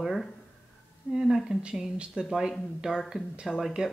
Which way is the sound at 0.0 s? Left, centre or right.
Centre.